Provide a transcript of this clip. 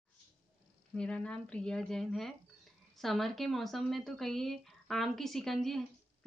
मेरा नाम प्रिया जैन है। समर के मौसम में तो कहिए आम की शिकंजी।